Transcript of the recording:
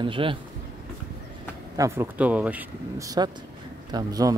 ВНЖ. Там фруктовый сад, там зона.